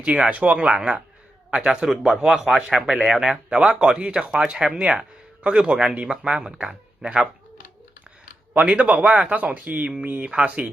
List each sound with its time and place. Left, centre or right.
0.0 s a man's voice: right
8.5 s a man's voice: right